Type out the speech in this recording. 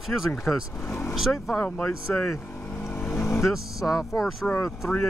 Confusing because shapefile might say this forest road 3